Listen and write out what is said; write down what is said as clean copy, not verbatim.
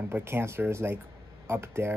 But cancer is like up there.